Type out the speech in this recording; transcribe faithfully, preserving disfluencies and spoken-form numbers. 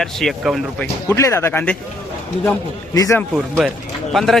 चारशे एक्कावन्न रुपये. कुठले दादा कांदे? निजामपूर. निजामपूर. बर, पंधरा.